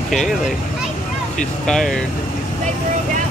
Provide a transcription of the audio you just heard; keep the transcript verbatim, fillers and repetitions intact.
Kaylee, she's tired.